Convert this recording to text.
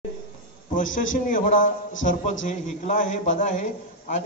प्रशासन एवढा सरपंच हे हिकला आहे, बदा आहे. आणि.